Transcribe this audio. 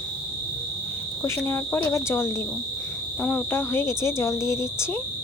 কষে নেওয়ার পর এবার জল দিব। তো আমার ওটা হয়ে গেছে, জল দিয়ে দিচ্ছি।